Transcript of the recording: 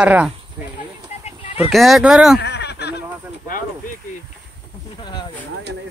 ¿Por qué se declaró?